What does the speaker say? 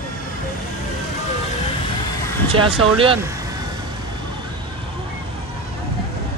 Chè sầu liên.